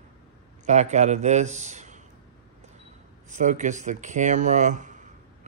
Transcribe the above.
Back out of this, focus the camera.